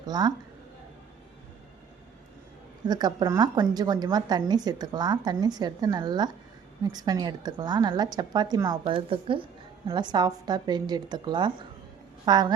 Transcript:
அதுக்கப்புறமா கொஞ்சம் கொஞ்சமாக தண்ணி சேர்த்துக்கலாம். தண்ணி சேர்த்து நல்லா மிக்ஸ் பண்ணி எடுத்துக்கலாம். நல்லா சப்பாத்தி மாவு பதத்துக்கு நல்லா சாஃப்டாக பிழிஞ்சு எடுத்துக்கலாம். பாருங்கள்.